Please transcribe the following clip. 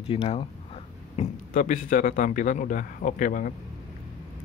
Original, tapi secara tampilan udah oke banget.